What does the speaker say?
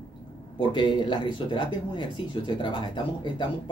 Porque la risoterapia es un ejercicio, se trabaja. Estamos